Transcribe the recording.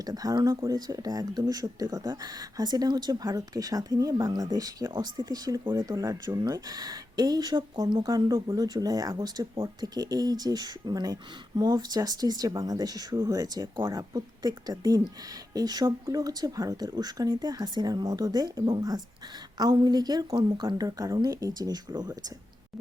যেটা ধারণা করেছে এটা একদমই সত্যি কথা। হাসিনা হচ্ছে ভারতকে সাথে নিয়ে বাংলাদেশকে অস্থিতিশীল করে তোলার জন্যই এই সব কর্মকাণ্ডগুলো জুলাই আগস্টের পর থেকে এই যে মানে মব জাস্টিস যে বাংলাদেশে শুরু হয়েছে করা প্রত্যেকটা দিন, এই সবগুলো হচ্ছে ভারতের উস্কানিতে, হাসিনার মদদে এবং আওয়ামী লীগের কর্মকাণ্ডের কারণে এই জিনিসগুলো হয়েছে।